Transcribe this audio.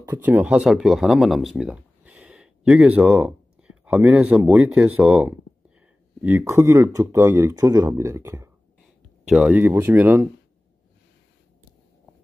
터치면 화살표가 하나만 남습니다. 여기에서 화면에서 모니터에서 이 크기를 적당히 이렇게 조절합니다. 이렇게. 자, 여기 보시면은.